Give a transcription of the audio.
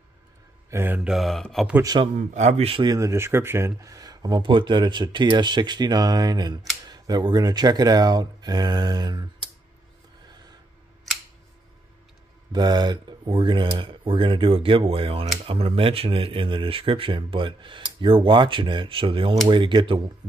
And I'll put something, obviously, in the description. I'm going to put that it's a TS69 and that we're going to check it out and that we're gonna do a giveaway on it. I'm going to mention it in the description, but you're watching it, so the only way to get the